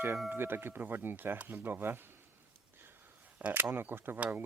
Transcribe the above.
Dwie takie prowadnice meblowe. One kosztowały w